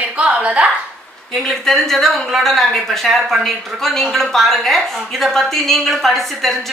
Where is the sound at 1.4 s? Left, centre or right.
Centre.